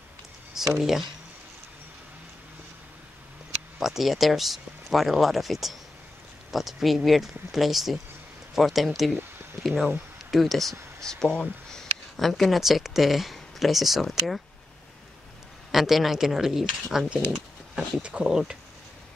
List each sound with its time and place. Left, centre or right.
0.6 s speech: centre
3.8 s speech: centre
15.7 s speech: centre
18.0 s speech: right